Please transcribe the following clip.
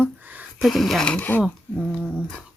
터진 게 아니고.